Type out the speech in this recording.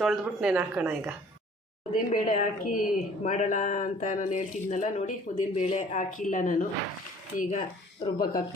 ತೊಳೆದ್ಬಿಟ್ಟು ನೆನೆ ಹಾಕೋಣ. ಈಗ ಉದ್ದಿನಬೇಳೆ ಹಾಕಿ ಮಾಡೋಣ ಅಂತ ನಾನು ಹೇಳ್ತಿದ್ನಲ್ಲ, ನೋಡಿ ಉದ್ದಿನಬೇಳೆ ಹಾಕಿಲ್ಲ ನಾನು. ಈಗ ರುಬ್ಬಕ್ಕೆ.